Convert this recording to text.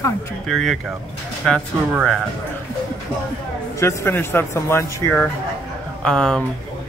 Country. There you go. That's where we're at. Just finished up some lunch here.